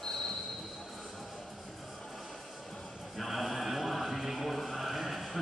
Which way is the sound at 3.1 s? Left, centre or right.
Centre.